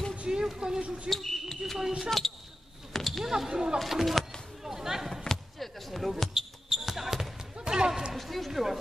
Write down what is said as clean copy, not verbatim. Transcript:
Rzucił, kto nie rzucił, rzucił, to już siada. Nie ma króla, króla. Ciebie też nie lubię. Co to macie? Ty już byłaś.